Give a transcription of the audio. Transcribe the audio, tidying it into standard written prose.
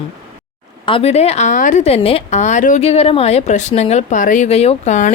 അവിടെ ആര് തന്നെ ആരോഗ്യകരമായ പ്രശ്നങ്ങൾ പറയുകയോ.